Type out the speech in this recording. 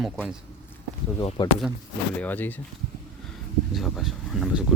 મૂકવાની છે. તો જો પટું છે ને, બધું લેવા જઈએ છે. જો પાછું અને પછી.